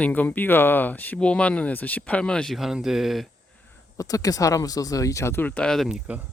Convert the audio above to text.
인건비가 15만원에서 18만원씩 하는데 어떻게 사람을 써서 이 자두를 따야 됩니까?